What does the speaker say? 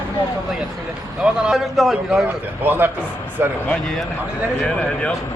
Ortamda gel şöyle. Ramazan abi. Daha bir hayır. Vallahi kız sen. Ben yeğene hediye aldım.